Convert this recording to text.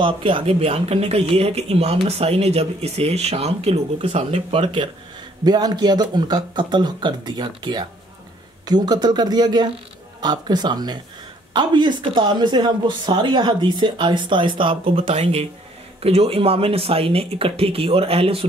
आपके आगे बयान करने का ये है कि इमाम नसाई ने जब इसे शाम के लोगों के सामने पढ़कर बयान किया तो उनका कत्ल कर दिया गया। क्यों कत्ल कर दिया गया आपके सामने। अब ये इस किताब में से हम वो सारी अहादीसें आहिस्ता आहिस्ता आपको बताएंगे कि जो इमाम नसाई ने इकट्ठी की और अहले।